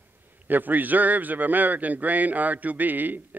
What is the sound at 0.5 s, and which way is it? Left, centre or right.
A man's voice, right.